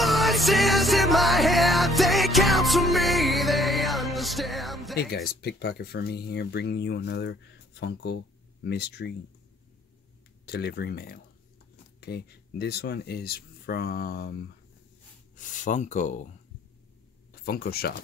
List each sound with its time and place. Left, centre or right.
0.0 s music: centre
4.9 s speech: left
10.4 s speech: left
15.3 s speech: left
17.5 s speech: left